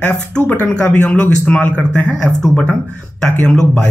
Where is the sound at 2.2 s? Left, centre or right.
Centre.